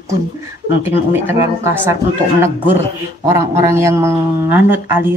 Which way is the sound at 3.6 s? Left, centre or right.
Centre.